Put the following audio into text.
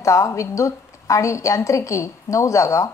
विद्युत आणि यांत्रिकी 9 जागा.